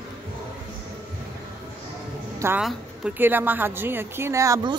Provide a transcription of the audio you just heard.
Tá? Porque ele é amarradinho aqui, né? A blusa.